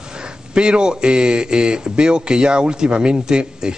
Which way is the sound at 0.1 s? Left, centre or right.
Right.